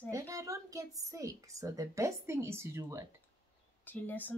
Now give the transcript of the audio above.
Then I don't get sick. So the best thing is to do what? To listen.